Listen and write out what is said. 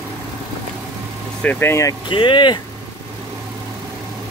Você vem aqui.